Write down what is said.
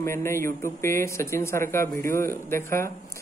मैंने यूट्यूब पे सचिन सर का वीडियो देखा।